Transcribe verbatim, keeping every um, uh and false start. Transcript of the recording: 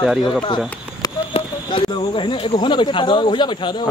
तैयारी होगा पूरा। होगा है ना, एगो होना बैठा दो, होया बैठा दो।